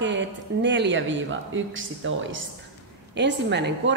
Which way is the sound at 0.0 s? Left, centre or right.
Right.